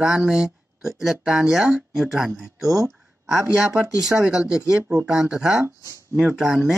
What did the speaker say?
में, तो इलेक्ट्रॉन या न्यूट्रॉन में। तो आप यहाँ पर तीसरा विकल्प देखिए, प्रोटॉन तथा न्यूट्रॉन में।